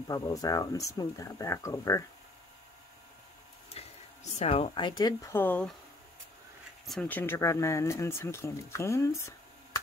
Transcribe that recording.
Bubbles out and smooth that back over. So I did pull some gingerbread men and some candy canes.